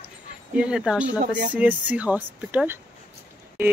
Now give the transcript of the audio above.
ये है दार्चुला का CSC hospital.